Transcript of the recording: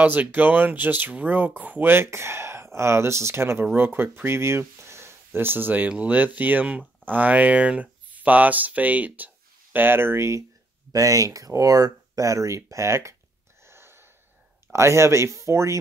How's it going? Just real quick, this is kind of a real quick preview. This is a lithium iron phosphate battery bank or battery pack. I have a 40